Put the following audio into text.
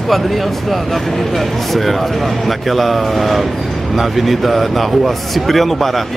Quadrinha antes da avenida. Certo. Na avenida, na rua Cipriano Barata.